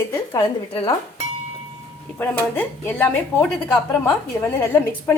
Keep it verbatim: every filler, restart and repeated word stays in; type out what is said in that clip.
சேர்த்து கலந்து விட்டுறலாம். இப்போ நம்ம வந்து எல்லாமே போட்டதுக்கு அப்புறமா இதை வந்து நல்லா மிக்ஸ் பண்ணி.